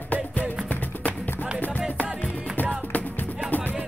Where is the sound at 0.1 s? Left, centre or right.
Left.